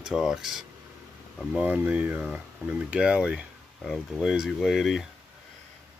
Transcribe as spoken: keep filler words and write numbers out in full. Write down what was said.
Talks. I'm on the uh, I'm in the galley of the Lazy Lady.